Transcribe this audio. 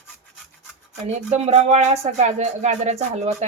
आणि एकदम रवाळ असा गाजराचा हलवा तयार.